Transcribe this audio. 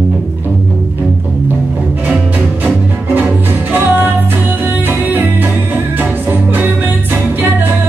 Oh, after the years we've been together.